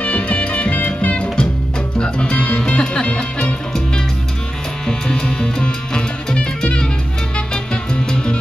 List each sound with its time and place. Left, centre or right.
0.0 s music: left
1.1 s music: left
4.8 s music: centre